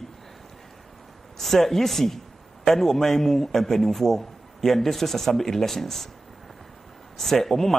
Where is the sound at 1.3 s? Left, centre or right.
Centre.